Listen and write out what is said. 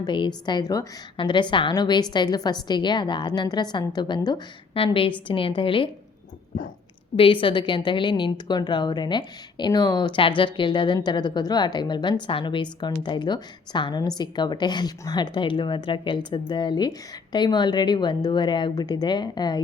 ಬೇಯಿಸ್ತಾಯಿದ್ರು. ಅಂದರೆ ಸಾನು ಬೇಯಿಸ್ತಾಯಿದ್ಲು ಫಸ್ಟಿಗೆ, ಅದಾದ ನಂತರ ಸಂತು ಬಂದು ನಾನು ಬೇಯಿಸ್ತೀನಿ ಅಂತ ಹೇಳಿ ಬೇಯಿಸೋದಕ್ಕೆ ಅಂತ ಹೇಳಿ ನಿಂತ್ಕೊಂಡ್ರು ಅವರೇ. ಏನು ಚಾರ್ಜರ್ ಕೇಳಿದೆ, ಅದನ್ನು ತರೋದಕ್ಕೋದ್ರು. ಆ ಟೈಮಲ್ಲಿ ಬಂದು ಸಾನು ಬೇಯಿಸ್ಕೊಳ್ತಾಯಿದ್ಲು. ಸಾನು ಸಿಕ್ಕಾಪಟ್ಟೆ ಹೆಲ್ಪ್ ಮಾಡ್ತಾಯಿದ್ಲು ಮಾತ್ರ ಕೆಲಸದಲ್ಲಿ. ಟೈಮ್ ಆಲ್ರೆಡಿ 1:30 ಆಗಿಬಿಟ್ಟಿದೆ.